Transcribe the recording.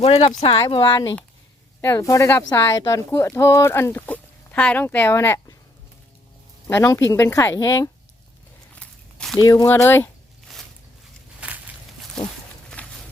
บ่ได้รับสายเมื่อวานนี่ แต่พอได้รับสายตอนคุโทษอัน ทายน้องแตวนั่นแหละ แล้วน้องพิงเป็นไข่แห้ง ดิวเมื่อเลย